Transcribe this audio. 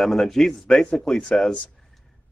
And then Jesus basically says,